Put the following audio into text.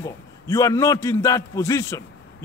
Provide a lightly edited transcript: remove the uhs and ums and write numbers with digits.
You are not in that position.